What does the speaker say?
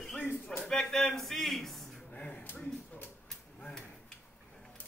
Respect the MCs.